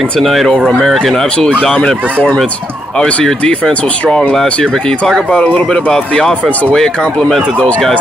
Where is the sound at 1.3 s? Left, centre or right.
Centre.